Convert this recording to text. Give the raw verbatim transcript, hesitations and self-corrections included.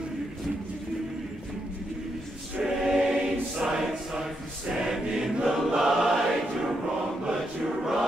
Strange sight, you stand in the light, you're wrong, but you're right.